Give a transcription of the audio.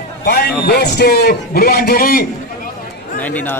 Point goes to Guduvancheri. 19.